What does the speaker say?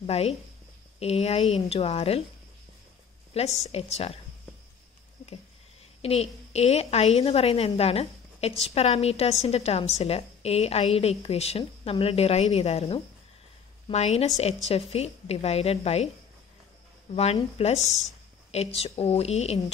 By AI into RL plus HR. Okay, ഇനി AI എന്ന് പറയുന്നത് എന്താണ്? എച്ച് പാരാമീറ്റേഴ്സിന്റെ ടേംസിൽ എ ഐയുടെ ഇക്വേഷൻ നമ്മൾ ഡിറൈവ് ചെയ്തായിരുന്നു, minus HFE divided by 1 plus HOE into.